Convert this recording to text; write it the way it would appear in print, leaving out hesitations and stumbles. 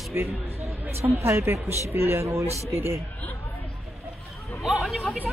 10일 1891년 5월 11일.